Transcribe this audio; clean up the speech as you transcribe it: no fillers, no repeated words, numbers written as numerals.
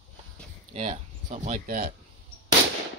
Yeah, something like that.